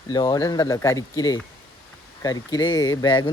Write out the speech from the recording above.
ലോലുണ്ടല്ലോ കരിക്കിലേ ബാഗും.